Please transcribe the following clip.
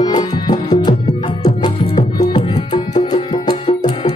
(no speech)